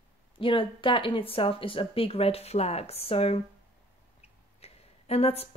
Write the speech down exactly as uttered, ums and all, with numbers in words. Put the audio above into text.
You know, that in itself is a big red flag. So, and that's